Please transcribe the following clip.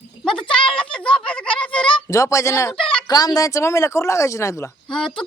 मग चाललं झोपायचं करायचं रे. झोपायचं ना, काम जायचं, मम्मीला करू लागायचं नाही तुला. हा, तू.